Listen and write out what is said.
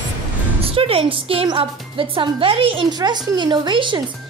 Students came up with some very interesting innovations.